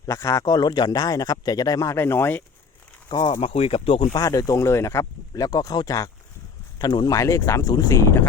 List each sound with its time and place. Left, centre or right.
0.0 s speech: left
0.4 s speech: left
2.0 s speech: left
3.1 s speech: left
4.2 s speech: left
5.3 s speech: left